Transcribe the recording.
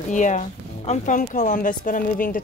Yeah. I'm from Columbus, but I'm moving to